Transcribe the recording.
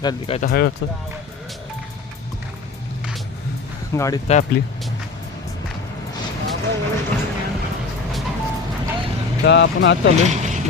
चालली काय तर हळूच गाडीत आहे आपली. तर आपण आज चाललो आहे.